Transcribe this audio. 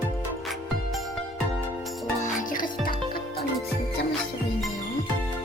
와, 깨끗이 닦았더니 진짜 맛있어 보이네요.